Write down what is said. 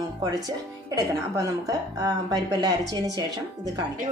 കുഴച്ച് എടുക്കണം. അപ്പോൾ നമുക്ക് പരിപ്പെല്ലാം അരച്ചതിന് ശേഷം ഇത് കാണിക്കാം.